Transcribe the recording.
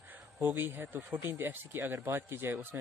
हो गई है। तो 14th FC की अगर बात की जाए, उसमें।